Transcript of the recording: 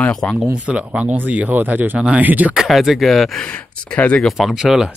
要还公司了，还公司以后，他就相当于就开这个房车了。